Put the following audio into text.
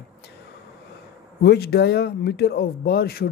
Which diameter of bar should